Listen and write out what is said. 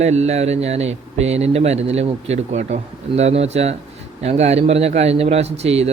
എല്ലാവരും ഞാനേ പേനിന്റെ മരുന്നിൽ മുക്കിയെടുക്കുക കേട്ടോ. എന്താണെന്ന് വെച്ചാൽ ഞാൻ കാര്യം പറഞ്ഞാൽ കഴിഞ്ഞ പ്രാവശ്യം ചെയ്ത.